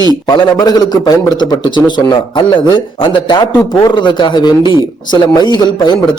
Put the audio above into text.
பல நபர்களுக்கு பயன்படுத்தப்பட்டுச்சுன்னு சொன்னா, அல்லது அந்த டாட்டூ போடுறதுக்காக வேண்டி சில மைகள் பயன்படுத்த.